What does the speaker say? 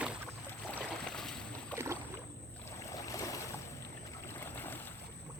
(no speech)